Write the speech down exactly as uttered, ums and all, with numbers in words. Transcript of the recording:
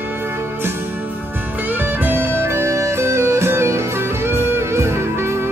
(no speech)